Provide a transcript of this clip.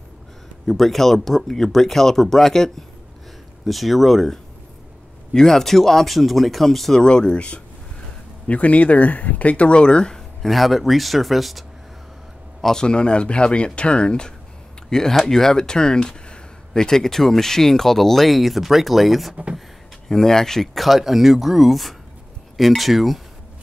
Your brake caliper bracket. This is your rotor. You have two options when it comes to the rotors. You can either take the rotor and have it resurfaced, also known as having it turned. You have it turned, they take it to a machine called a lathe, a brake lathe, and they actually cut a new groove into